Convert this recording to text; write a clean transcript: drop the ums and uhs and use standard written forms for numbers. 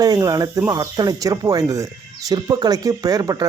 ஆலயங்கள் அனைத்துமே அத்தனை சிறப்பு வாய்ந்தது. சிற்பக்கலைக்கு பெயர் பெற்ற.